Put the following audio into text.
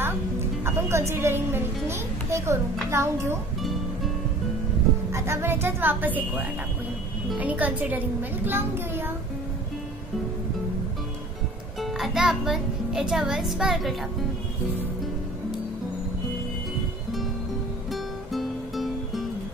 आपण कन्सिडरिंग मिल्कनी हे करू, लावून घेऊ. आता आपण याच्यात वापस एक गोळा टाकूया आणि कन्सिडरिंग मिल्क लावून घेऊया. आता आपण याच्यावर स्पार्कल टाकू.